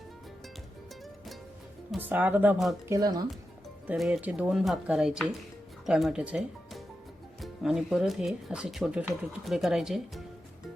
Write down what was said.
असा अर्धा भाग केला ना, तर याचे दोन भाग करायचे टोमॅटोचे आणि परत हे असे छोटे छोटे तुकडे करायचे.